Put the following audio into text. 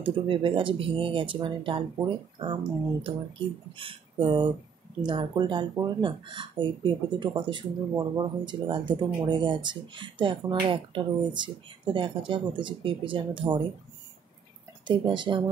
দুটো পেঁপে গাছ ভেঙে গেছে, মানে ডাল পড়ে, তোমার কি নারকোল ডাল পড়ে না, ওই পেঁপে দুটো কত সুন্দর বড় বড় হয়েছিল, গাছ দুটো মরে গেছে। তো এখন আর একটা রয়েছে, তো দেখা যাক ওতে যে পেঁপে যেন ধরে। তো এই পাশে আমার।